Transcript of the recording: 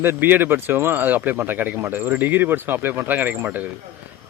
இந்த பிஎட் படிச்சவங்க அது அப்ளை பண்ணுறாங்க, கிடைக்க மாட்டேங்குது. ஒரு டிகிரி படிச்சவங்க அப்ளை பண்ணுறாங்க, கிடைக்க மாட்டேங்குது.